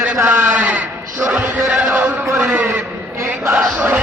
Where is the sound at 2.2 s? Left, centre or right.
Right.